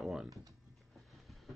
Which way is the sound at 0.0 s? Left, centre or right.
Centre.